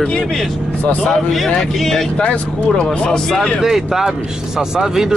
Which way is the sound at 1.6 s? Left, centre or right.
Centre.